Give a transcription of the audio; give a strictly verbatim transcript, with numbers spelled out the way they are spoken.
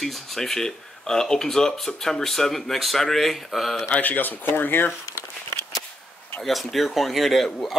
Season, same shit. Uh, opens up September seventh, next Saturday. Uh, I actually got some corn here. I got some deer corn here that I